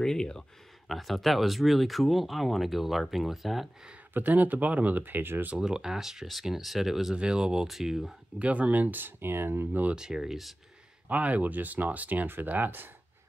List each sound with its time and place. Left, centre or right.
0.0 s speech: centre
0.8 s speech: centre
4.1 s speech: right
5.6 s speech: centre
8.4 s speech: right
9.9 s speech: centre
11.1 s speech: right